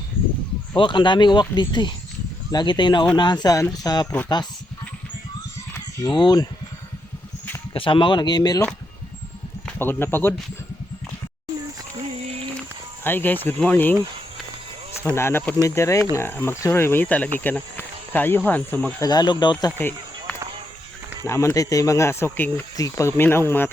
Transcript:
Uwak, ang daming uwak dito eh. Lagi tayo naunahan sa ano, sa prutas. Yun. Kasama ko nag-email oh. Pagod na pagod. Hi guys, good morning. So naa na pod mi dire nga magsuroy mangita lagi ka na kaayuhan. So magtagalog daw ta kay naaman tay mga suking pagminaw mga.